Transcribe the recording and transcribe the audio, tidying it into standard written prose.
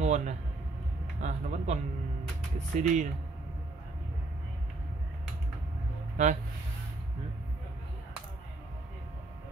Nguồn này, nó vẫn còn cái CD này. Đây.